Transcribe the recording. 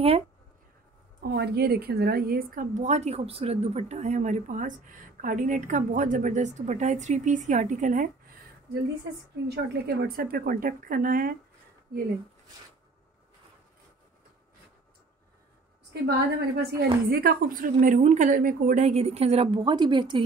है। और ये देखें ज़रा, ये इसका बहुत ही खूबसूरत दुपट्टा है हमारे पास, कार्डिनेट का बहुत ज़बरदस्त दुपट्टा है। 3 पीस ही आर्टिकल है। जल्दी से स्क्रीनशॉट लेके व्हाट्सएप पे कांटेक्ट करना है। ये लें। उसके बाद हमारे पास ये अलीज़े का खूबसूरत मैरून कलर में कोड है। ये देखें ज़रा, बहुत ही बेहतरीन।